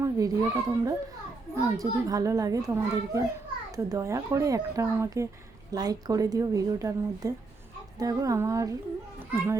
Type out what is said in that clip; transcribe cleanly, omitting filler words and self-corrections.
ভিডিওটা তোমরা যদি ভালো লাগে তোমাদেরকে, তো দয়া করে একটা আমাকে লাইক করে দিও ভিডিওটার মধ্যে। দেখো আমার।